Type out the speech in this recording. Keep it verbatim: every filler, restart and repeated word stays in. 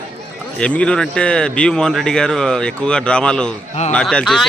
ఎమ్మిగనూరు అంటే బివి మోహన్ రెడ్డి గారు ఎక్కువగా డ్రామాలు, నాట్యాలు చేసే.